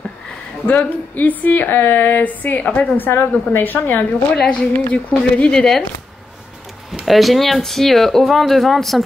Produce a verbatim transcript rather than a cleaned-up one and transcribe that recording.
Donc ici, euh, c'est en fait donc c'est un loft, donc on a les chambres, il y a un bureau. Là j'ai mis du coup le lit d'Eden. Euh, j'ai mis un petit euh, auvent devant tout simplement.